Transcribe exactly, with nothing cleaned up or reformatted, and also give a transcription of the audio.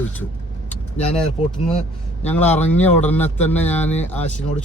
ചോദിച്ചു. ഞാൻ എയർപോർട്ടിൽ നിന്ന് ഞങ്ങൾ ഇറങ്ങിയ ഉടനെ തന്നെ ഞാൻ ആശിനോട്.